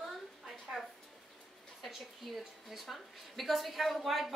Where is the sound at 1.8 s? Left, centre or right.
Centre.